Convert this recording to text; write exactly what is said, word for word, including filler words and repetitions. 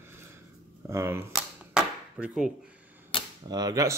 Um, pretty cool. Uh, got